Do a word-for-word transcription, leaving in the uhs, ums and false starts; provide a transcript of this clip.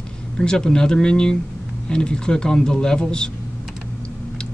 Brings up another menu, and if you click on the levels,